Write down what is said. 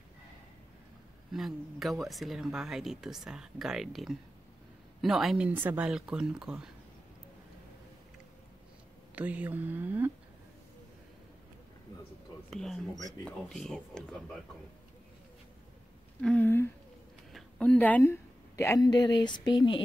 Naggawa sila ng bahay dito sa garden. No, I mean sa balkon ko. Ito yung Na, so toll sieht das im Moment nicht aus auf unserem Balkon. Und dann, die andere Spinne.